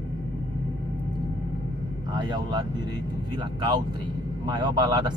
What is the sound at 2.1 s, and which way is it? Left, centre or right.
Speech, centre.